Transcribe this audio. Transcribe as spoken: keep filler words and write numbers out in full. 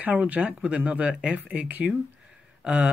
Carol Jack with another F A Q. Uh,